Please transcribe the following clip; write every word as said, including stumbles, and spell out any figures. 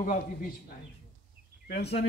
लोग आपके बीच में आए। पेंशन।